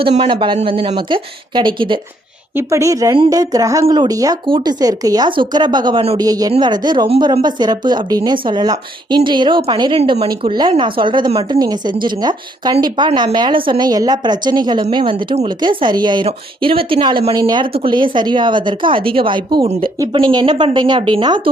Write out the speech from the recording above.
அற்புதமான பலன் வந்து நமக்கு கிடைக்குது. இப்படி ரெண்டு கிரகங்களுடைய கூட்டு சேர்க்கையா சுக்கிர பகவானுடைய எண் வர்றது ரொம்ப ரொம்ப சிறப்பு அப்படின்னே சொல்லலாம். இன்று இரவு 12 மணிக்குள்ள நான் சொல்றதை மட்டும் நீங்கள் செஞ்சிருங்க. கண்டிப்பாக நான் மேலே சொன்ன எல்லா பிரச்சனைகளுமே வந்துட்டு உங்களுக்கு சரியாயிரும். 24 மணி நேரத்துக்குள்ளேயே சரியாவதற்கு அதிக வாய்ப்பு உண்டு. இப்போ நீங்கள் என்ன பண்ணுறீங்க அப்படின்னா,